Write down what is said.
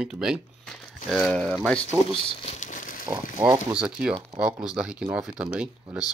Muito bem. Mas todos, ó, óculos aqui, ó, óculos da Ricknov também, olha só.